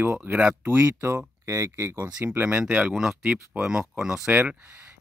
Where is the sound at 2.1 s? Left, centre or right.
Centre.